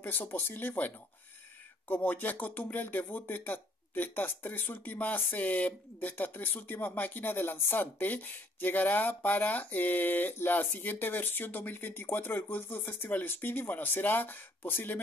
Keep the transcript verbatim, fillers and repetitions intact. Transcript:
Peso posible. Bueno, como ya es costumbre, el debut de estas de estas tres últimas, eh, de estas tres últimas máquinas de lanzante llegará para eh, la siguiente versión dos mil veinticuatro del Goodwood Festival Speed y bueno, será posiblemente.